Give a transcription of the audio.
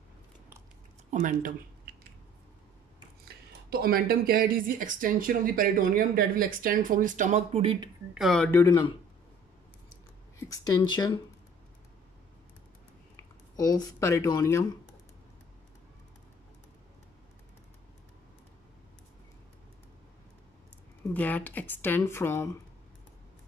Omentum. तो omentum क्या है? It is the extension of the peritoneum that will extend from the stomach to the duodenum. Extension of peritoneum that extend from